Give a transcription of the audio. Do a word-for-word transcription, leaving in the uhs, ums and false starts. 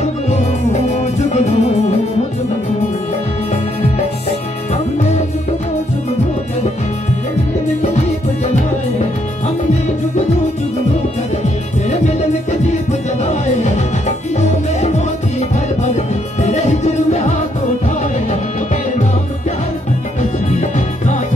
जुगनू जुगनू जुगनू, हमने जुगनू जुगनू करके मिलन के दीप जलाए, हमने जुगनू जुगनू करके तेरे मिलन के दीप जलाए, अखियों में मोती भर भर के तेरे हिजर में हाथ उठाए, तेरे नाम के हर।